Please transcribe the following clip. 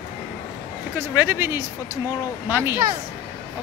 Because red bean is for tomorrow, mommy's.